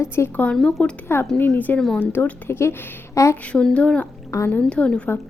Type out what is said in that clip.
যে কর্ম করতে আপনি নিজের অন্তর থেকে এক সুন্দর আনন্দ অনুভব।